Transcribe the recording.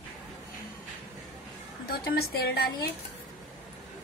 2 चम्मच तेल डालिए।